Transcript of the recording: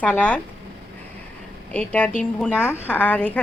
সালাদ, এটা ডিম ভুনা, আর এখানে।